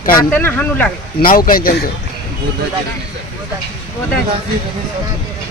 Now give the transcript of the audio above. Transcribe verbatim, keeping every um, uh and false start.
काय? लातानं हाणू लागला. नाव काय त्यांचं? गोदाजी.